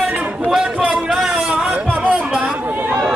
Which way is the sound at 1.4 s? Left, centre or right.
Centre.